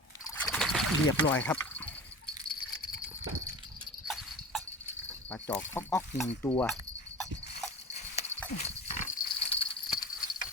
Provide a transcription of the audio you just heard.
เรียบร้อยครับ ปลาจอกอ๊อกๆหนึ่งตัว